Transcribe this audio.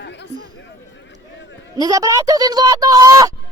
Не забирайте один в одного!